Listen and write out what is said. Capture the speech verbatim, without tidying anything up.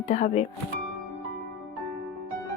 হবে।